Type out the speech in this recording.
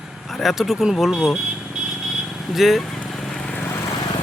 আর এতটুকুন বলবো যে।